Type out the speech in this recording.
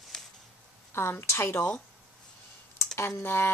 title, and then.